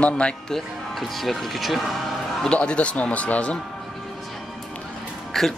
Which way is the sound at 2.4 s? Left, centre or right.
Left.